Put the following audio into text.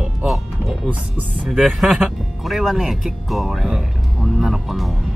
あ、うっす、みたいな。これはね、結構俺、女の子の。